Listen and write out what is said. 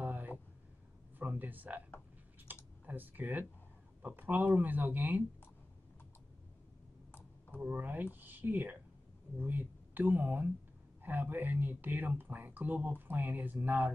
Side from this side. That's good. But problem is again right here, we don't have any datum plane. Global plane is not.